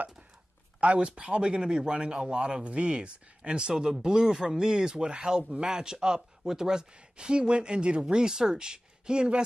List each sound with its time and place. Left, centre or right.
0.7 s speech: right